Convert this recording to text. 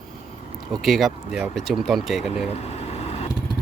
โอเคครับ เดี๋ยวไปชมตอนแกะกันเลยครับ